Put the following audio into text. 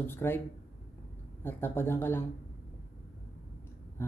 Subscribe at tapadan ka lang.